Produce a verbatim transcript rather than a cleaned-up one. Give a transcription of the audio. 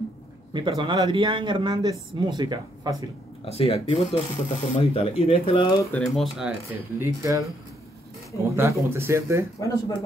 Mi personal Adrián Hernández Música, fácil. Así, activo en todas sus plataformas digitales. Y de este lado tenemos a Slicker. ¿Cómo estás? ¿Cómo te sientes? Bueno, súper.